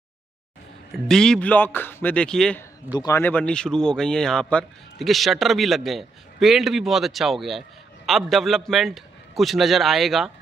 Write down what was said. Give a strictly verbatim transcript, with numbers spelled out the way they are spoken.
D block में देखिए दुकानें बननी शुरू हो गई हैं यहाँ पर। देखिए शटर भी लग गए हैं, पेंट भी बहुत अच्छा हो गया है। अब डेवलपमेंट कुछ नज़र आएगा।